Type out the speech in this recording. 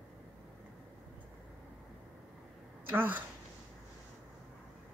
Oh.